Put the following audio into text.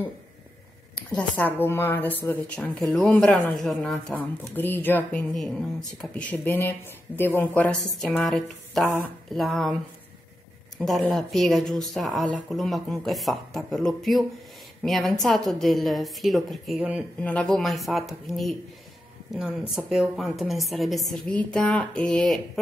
La sagoma adesso dove c'è anche l'ombra, è una giornata un po' grigia, quindi non si capisce bene. Devo ancora sistemare tutta la, dare la piega giusta alla colomba, comunque è fatta per lo più. Mi è avanzato del filo perché io non l'avevo mai fatta, quindi non sapevo quanto me ne sarebbe servita e